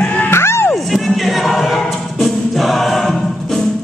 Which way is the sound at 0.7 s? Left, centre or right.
Centre.